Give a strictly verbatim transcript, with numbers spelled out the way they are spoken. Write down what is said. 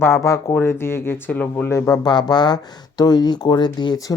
বাবা করে দিয়ে গেছিলো বলে বা বাবা তৈরি করে দিয়েছিল।